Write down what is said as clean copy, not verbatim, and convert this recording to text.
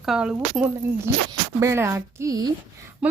ಕಾಳು, ಮೂಲಂಗಿ, ಬೇಳೆ ಹಾಕಿ.